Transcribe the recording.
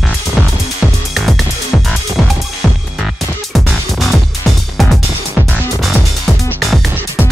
(no speech)